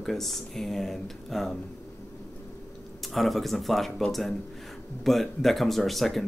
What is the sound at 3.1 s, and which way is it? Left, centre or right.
Speech, centre.